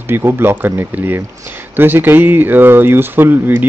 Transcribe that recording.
को ब्लॉक करने के लिए। तो ऐसी कई यूज़फुल वीडियो।